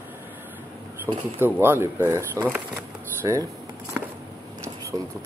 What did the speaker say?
Sono tutte uguali, penso, no? Sì. Sono tutte.